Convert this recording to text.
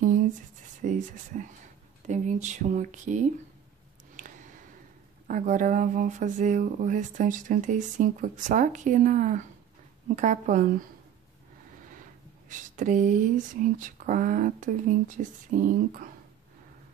15, 16, 17. Tem 21 aqui. Agora, nós vamos fazer o restante 35 aqui, só aqui encapando. 23, 24, 25.